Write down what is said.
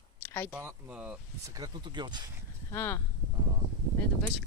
Хайде. Това на секретното гьолче. А, не да беше.